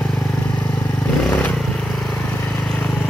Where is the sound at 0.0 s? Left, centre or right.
Centre.